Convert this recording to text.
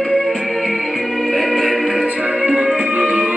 Benden kaçan mutluluğu.